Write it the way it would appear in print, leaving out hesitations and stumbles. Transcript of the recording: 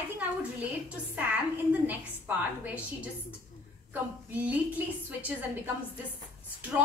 I think I would relate to Sam in the next part where she just completely switches and becomes this strong.